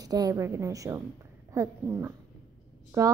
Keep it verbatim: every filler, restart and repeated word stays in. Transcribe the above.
Today we're gonna show Pokemon. Draw.